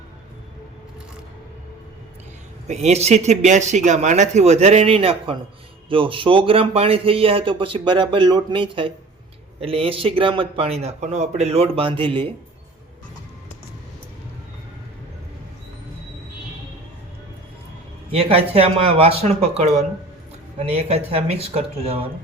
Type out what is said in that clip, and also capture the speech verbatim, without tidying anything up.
એંશીથી બ્યાસી ગ્રામ, આનાથી વધારે નહીં નાખવાનું. જો સો ગ્રામ પાણી થઈ ગયા તો પછી બરાબર લોટ નહીં થાય, એટલે એંશી ગ્રામ જ પાણી નાખવાનું. આપણે લોટ બાંધી લઈએ. એક હાથે આમાં વાસણ પકડવાનું અને એક હાથે આ મિક્સ કરતું જવાનું.